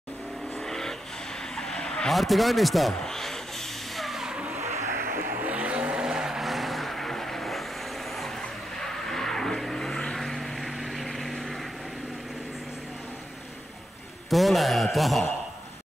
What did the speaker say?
Harti Kannisto. Pole paha.